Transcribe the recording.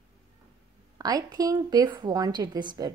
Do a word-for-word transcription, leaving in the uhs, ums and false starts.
I think Biff wanted this bed.